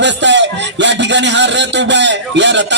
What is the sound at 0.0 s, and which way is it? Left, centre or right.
Speech, right.